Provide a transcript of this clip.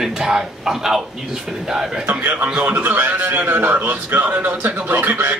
Die. I'm out. You just finna die, man. I'm going to the vaccine ward. Let's go. No, Technoblade. I'll be back.